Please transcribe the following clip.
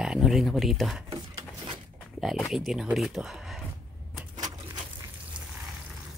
Ano rin ako dito. Lalagay din ako dito.